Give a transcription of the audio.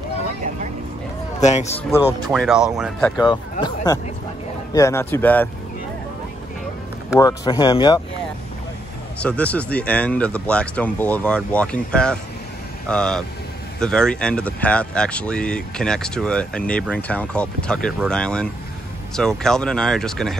I like that harness. Thanks. Little $20 one at Petco. Oh, that's a nice one, yeah. Yeah, not too bad. Yeah. Works for him, yep. Yeah. So this is the end of the Blackstone Boulevard walking path. The very end of the path actually connects to a neighboring town called Pawtucket, Rhode Island. So Calvin and I are just going to